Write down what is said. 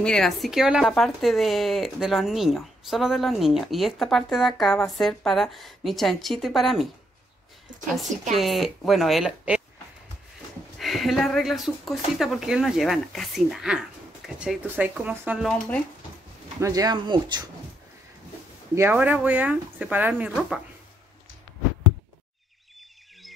Miren, así quedó la parte de los niños, solo de los niños. Y esta parte de acá va a ser para mi chanchito y para mí. Así que, bueno, él arregla sus cositas porque él no lleva casi nada. ¿Cachai? Tú sabes cómo son los hombres, no llevan mucho. Y ahora voy a separar mi ropa.